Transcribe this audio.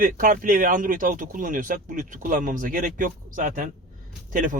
CarPlay ve Android Auto kullanıyorsak Bluetooth kullanmamıza gerek yok. Zaten telefon.